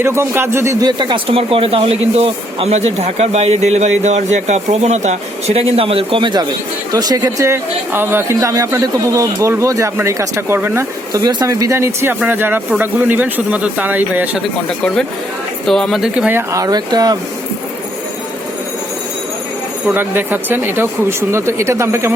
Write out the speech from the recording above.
এরকম কাজ যদি দু একটা কাস্টমার করে তাহলে কিন্তু আমরা যে ঢাকার বাইরে ডেলিভারি দেওয়ার যে একটা প্রবণতা সেটা কিন্তু আমাদের কমে যাবে। তো সেক্ষেত্রে কিন্তু আমি আপনাদেরকে বলবো যে আপনারা এই কাজটা করবেন না। তো ভিউয়ার্স, আমি বিদায় নিচ্ছি। আপনারা যারা প্রোডাক্টগুলো নেবেন শুধুমাত্র তারাই ভাইয়ার সাথে কন্ট্যাক্ট করবেন। তো আমাদেরকে ভাইয়া আরও একটা প্রোডাক্ট দেখাচ্ছেন, এটাও খুবই সুন্দর। তো এটার দামটা কেমন?